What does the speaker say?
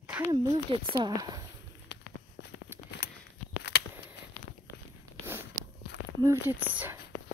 Kind of moved its.